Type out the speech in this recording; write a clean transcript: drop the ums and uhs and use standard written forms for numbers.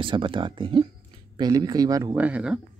ऐसा बताते हैं। पहले भी कई बार हुआ हैगा।